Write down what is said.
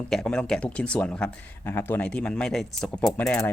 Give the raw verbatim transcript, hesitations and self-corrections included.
แกะก็ไม่ต้องแกะทุกชิ้นส่วนหรอกครับนะครับตัวไหนที่มันไม่ได้สกปรกไม่ได้อะไร